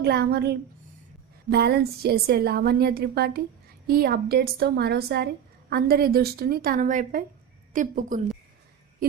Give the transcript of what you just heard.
Glamour balance చేసే లావణ్య త్రిపాఠి ఈ అప్డేట్స్తో మరోసారి అందరి దృష్టిని తన వైపే తిప్పుకుంది.